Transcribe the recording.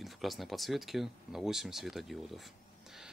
Инфракрасной подсветки на 8 светодиодов.